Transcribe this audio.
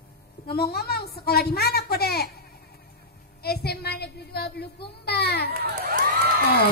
Ngomong-ngomong, sekolah di mana ko, Dek? SMA Negeri 2 Bulukumba. Oh.